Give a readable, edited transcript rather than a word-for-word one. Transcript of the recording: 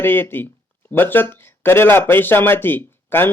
રહી હતી. બચત કરેલા પૈસામાંથી.